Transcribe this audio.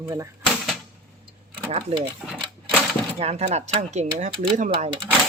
เพื่อนนะ งัดเลย งานถนัดช่างเก่งนะครับหรือทำลายเนี่ย